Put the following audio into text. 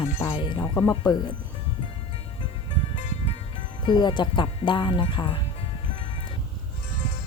านไปเราก็มาเปิด เพื่อจะกลับด้านนะคะ